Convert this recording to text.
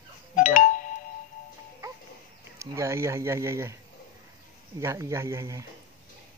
យ៉ាយ៉ាយ៉ាយ៉ាយ៉ាយ៉ាយ៉ាយ៉ាយ៉ា។